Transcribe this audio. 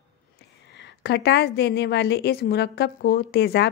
खटास देने वाले इस मुरक्कब को तेज़ाब।